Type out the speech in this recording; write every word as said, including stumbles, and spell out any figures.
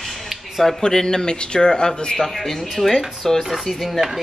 So I put in the mixture of the stuff into it. So it's the seasoning that they